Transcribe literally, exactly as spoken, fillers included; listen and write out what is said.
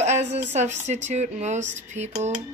As a substitute, most people